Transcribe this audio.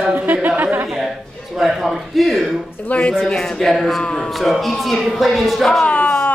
Haven't learned it yet. So what I thought we could do is learn this together as a group. So Itzy, if you play the instructions.